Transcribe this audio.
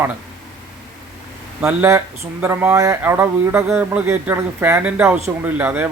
നല്ല സുന്ദരമായ അവിടെ വീടൊക്കെ നമ്മൾ കയറ്റുകയാണെങ്കിൽ ഫാനിന്റെ ആവശ്യം കൊണ്ടില്ല. അതേ.